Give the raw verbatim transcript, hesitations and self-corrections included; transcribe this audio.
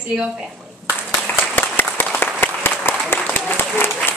Siegel family.